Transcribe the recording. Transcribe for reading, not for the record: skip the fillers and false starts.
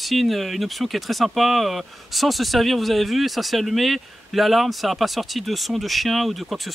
Une option qui est très sympa, sans se servir, vous avez vu, ça s'est allumé, l'alarme, ça n'a pas sorti de son de chien ou de quoi que ce